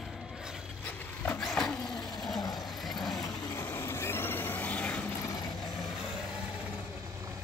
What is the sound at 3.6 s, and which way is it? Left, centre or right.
Vehicle, left.